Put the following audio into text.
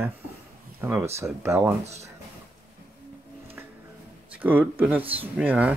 I don't know if it's so balanced. It's good, but it's, you know,